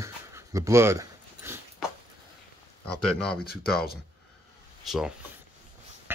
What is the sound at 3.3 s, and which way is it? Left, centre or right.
Speech, left.